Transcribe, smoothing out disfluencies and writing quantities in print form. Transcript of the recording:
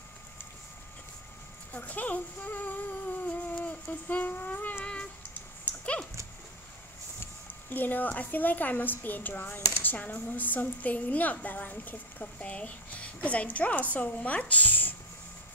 Okay. Okay. You know, I feel like I must be a drawing channel or something, not Bella and Kids Cafe, because I draw so much.